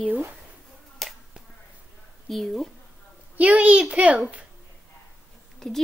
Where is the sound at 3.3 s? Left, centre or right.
Right.